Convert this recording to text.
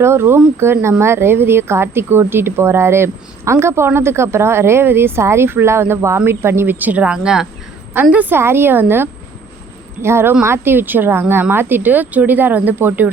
ரூமுக்கு நம்ம ரேவதியை கார்த்திக் கூட்டிகிட்டு போகிறாரு. அங்கே போனதுக்கப்புறம் ரேவதி சாரீ ஃபுல்லாக வந்து வாமிட் பண்ணி வச்சிடுறாங்க. அந்த சாரியை வந்து யாரோ மாற்றி வச்சிடுறாங்க. மாற்றிட்டு சுடிதார் வந்து போட்டு.